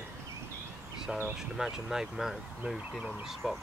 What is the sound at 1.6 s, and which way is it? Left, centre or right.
Speech, centre.